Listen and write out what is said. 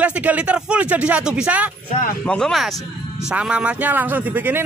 3 liter full jadi satu bisa? Bisa. Monggo Mas. Sama masnya langsung dibikinin.